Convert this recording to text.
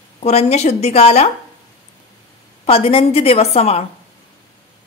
കുറഞ്ഞ ശുദ്ധികാലം 15 ദിവസമാണ്.